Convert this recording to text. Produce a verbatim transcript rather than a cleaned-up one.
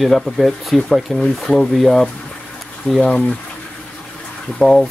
It up a bit, see if I can reflow the uh, the um the balls.